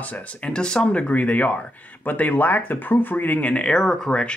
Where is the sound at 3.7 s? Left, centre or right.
Centre.